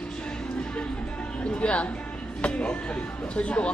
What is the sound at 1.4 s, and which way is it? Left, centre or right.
Music, left.